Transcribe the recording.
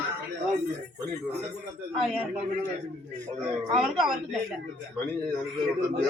அவனுக்கும் அவருக்கும் சண்டை. மணி. தம்பி.